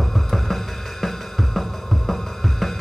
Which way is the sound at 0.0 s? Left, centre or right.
Centre.